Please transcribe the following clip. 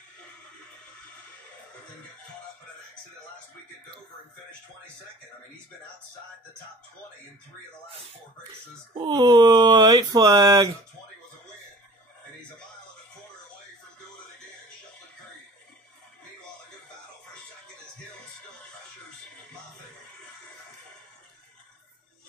But then got caught up in an accident last week at Dover and finished 22nd. I mean, he's been outside the top 20 in 3 of the last 4 races. White flag. 20 was a win, and he's a mile and a quarter away from doing it again, Sheldon Creed. Meanwhile, a good battle for second as Hill still pressures Moffitt.